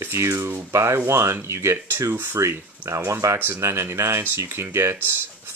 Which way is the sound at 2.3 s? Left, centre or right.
Right.